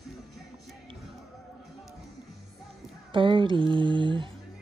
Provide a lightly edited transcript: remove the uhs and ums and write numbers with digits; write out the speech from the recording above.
Birdie.